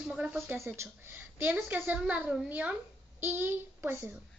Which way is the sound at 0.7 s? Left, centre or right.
Right.